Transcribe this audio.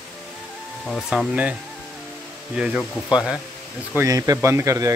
और सामने ये जो गुफा है इसको यहीं पे बंद कर दिया।